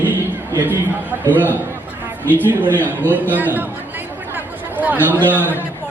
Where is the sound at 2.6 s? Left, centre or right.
Right.